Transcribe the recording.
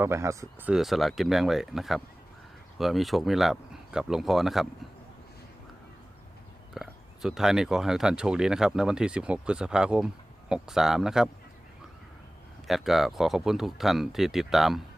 ลองไปหาซื้อสลากกินแบ่งไว้นะครับ เพื่อมีโชคมีลาภกับหลวงพ่อนะครับ ก็สุดท้ายนี้ขอให้ทุกท่านโชคดีนะครับ ในวันที่ 16 พฤษภาคม 63 นะครับ แอดก็ขอขอบคุณทุกท่านที่ติดตาม